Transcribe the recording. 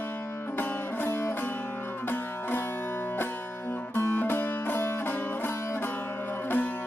(no speech)